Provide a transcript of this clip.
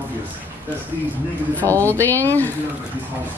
Folding.